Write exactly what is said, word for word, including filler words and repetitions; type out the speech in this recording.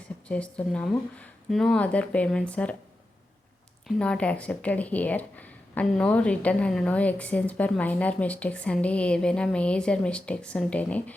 Accept చేస్తున్నాము. No other payments are not accepted here and no return and no exchange for minor mistakes అండి. ఏవైనా major mistakes ఉంటేనే.